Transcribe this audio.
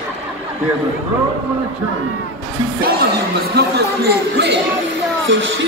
There's a girl on a journey to All of you must help her create waves so she